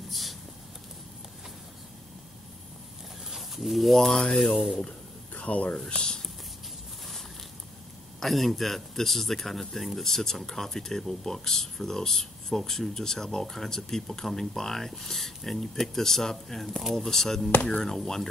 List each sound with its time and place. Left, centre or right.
0.1 s a sound: centre
3.3 s speech: centre
5.4 s speech: left
5.9 s speech: centre
8.2 s speech: centre
17.6 s speech: left
17.8 s speech: centre